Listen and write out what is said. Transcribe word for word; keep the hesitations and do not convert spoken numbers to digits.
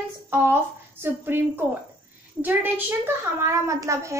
Of Supreme Court. Jurisdiction का हमारा मतलब है।